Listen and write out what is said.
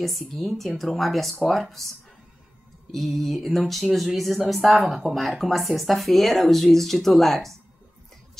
Seguinte entrou um habeas corpus e não tinha, os juízes não estavam na comarca. Uma sexta-feira, os juízes titulares.